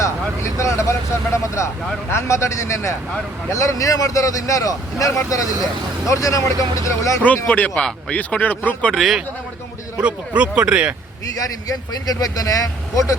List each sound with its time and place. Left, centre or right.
0.0 s speech: left
7.4 s speech: centre
7.7 s speech: centre
8.1 s speech: left
9.0 s a man's voice: centre
10.0 s speech: centre
11.3 s speech: left